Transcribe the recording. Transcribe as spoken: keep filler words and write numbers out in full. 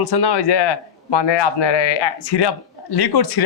বলছে না ওই যে মানে আপনার syrup, liquid syrup.